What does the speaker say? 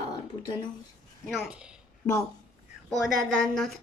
Var burada ne var? No. Bal. Burada da not.